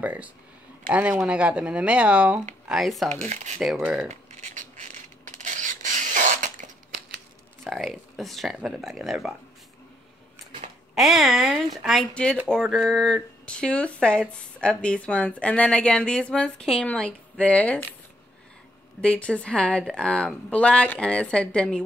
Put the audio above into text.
And then when I got them in the mail, I saw that they were, sorry, let's try to put it back in their box. And I did order two sets of these ones. And then again, these ones came like this. They just had black and it said Demi.